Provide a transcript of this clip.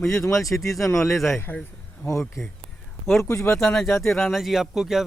म्हणजे तुम्हाला शेतीचं नॉलेज आहे. है सर. ओके, और कुछ बताना चाहते राणा जी, आपको क्या?